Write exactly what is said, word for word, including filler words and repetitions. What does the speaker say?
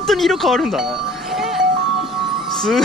当に色変わるんだね。す。